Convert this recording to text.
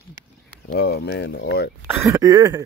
Oh man, the art. Yeah.